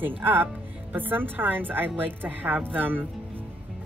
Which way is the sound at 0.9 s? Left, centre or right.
Right.